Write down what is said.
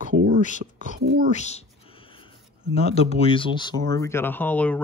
Course, of course. Not the Buizel, sorry. We got a Hollow